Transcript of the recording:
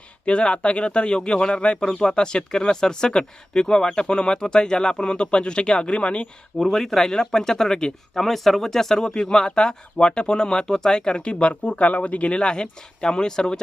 ते जर आता केलं तर योग्य होणार नाही. परंतु आता शेतकऱ्यांना सरसकट पीक विमा वाटप होणं महत्त्वाचं आहे, ज्याला आपण म्हणतो 25% अग्रिम आणि उर्वरित राहिलेला 75%. त्यामुळे सर्वच्या सर्व पीक विमा आता वाटप होणं महत्त्वाचं आहे, कारण की भरपूर कालावधी गेलेला आहे. त्यामुळे सर्वच्या